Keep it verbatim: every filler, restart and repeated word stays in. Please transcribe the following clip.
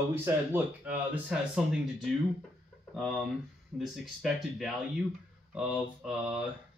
We said, look, uh, this has something to do, um, this expected value of uh,